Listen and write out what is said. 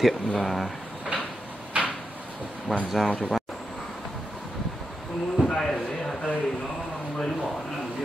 Thiện và bàn giao cho bác. Tay ở dưới Hà Tây thì nó bỏ nó.